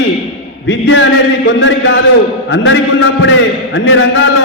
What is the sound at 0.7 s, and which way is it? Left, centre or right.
Chant, left.